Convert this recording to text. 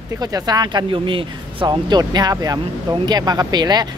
ที่เขาจะสร้างกันอยู่มี 2 จุดนะครับผมตรงแยกบางกะปิและ